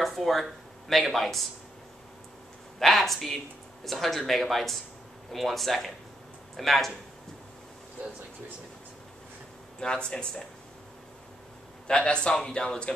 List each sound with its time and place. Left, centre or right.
0.0 s speech: centre
2.8 s speech: centre
8.0 s speech: right
9.8 s speech: centre
11.9 s a man's voice: centre